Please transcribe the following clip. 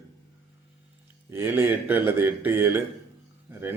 7 8 அல்லது 8 7.